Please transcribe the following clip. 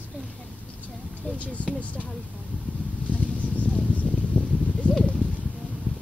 Head teacher. Which is Mr. Hancock. And Mrs. Hudson. Is it? Yeah.